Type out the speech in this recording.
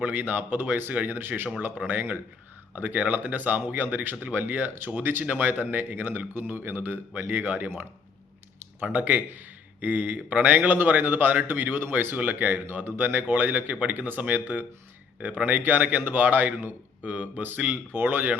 ഈ 40 വയസ്സ് കഴിഞ്ഞതിന് ശേഷമുള്ള പ്രണയങ്ങൾ അത് കേരളത്തിന്റെ സാമൂഹിക അന്തരീക്ഷത്തിൽ വലിയ ചോദ്യചിഹ്നമായി തന്നെ ഇങ്ങനെ നിൽക്കുന്നു എന്നത് വലിയ കാര്യമാണ്. പണ്ടൊക്കെ ഈ പ്രണയങ്ങളെന്ന് പറയുന്നത് 18ഉം 20ഉം വയസ്സുകളിലൊക്കെ ആയിരുന്നു. അത് തന്നെ കോളേജിലൊക്കെ പഠിക്കുന്ന സമയത്ത് പ്രണയിക്കാനൊക്കെ എന്ത് പാടായിരുന്നു. ബസ്സിൽ ഫോളോ ചെയ്യണം.